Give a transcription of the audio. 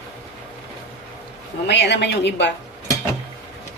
Mamaya naman yung iba.